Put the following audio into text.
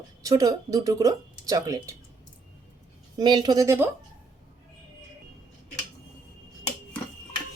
ছোট দু টুকরো চকলেট। মেল্ট হতে দেব।